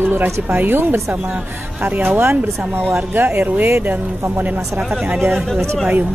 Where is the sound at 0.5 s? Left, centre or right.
Right.